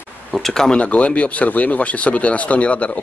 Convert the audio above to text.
No, czekamy na gołębie, obserwujemy właśnie sobie tutaj na stronie Radar.